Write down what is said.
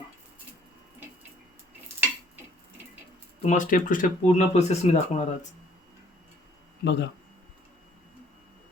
तुम्हाला step to step पूर्ण process मी दाखवणार आज. बघा.